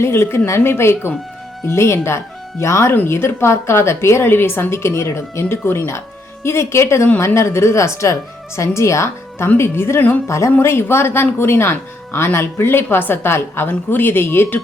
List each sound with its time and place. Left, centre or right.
0.0 s a woman's voice: left